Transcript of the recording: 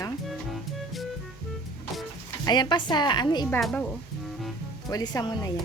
Ayan pa sa ano ibabaw, oh. Walisan mo na yan.